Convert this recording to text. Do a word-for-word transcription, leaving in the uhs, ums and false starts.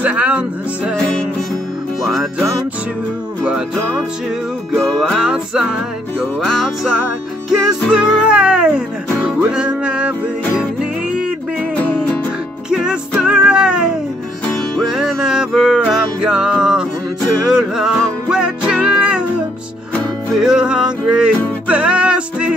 Sound the same. Why don't you, why don't you go outside, go outside, kiss the rain whenever you need me. Kiss the rain whenever I'm gone too long. Wet your lips, feel hungry, thirsty.